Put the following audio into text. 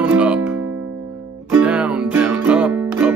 Up, down, down, up, up.